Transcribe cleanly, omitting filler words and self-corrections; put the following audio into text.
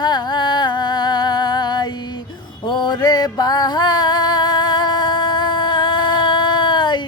ওরে বাহাই।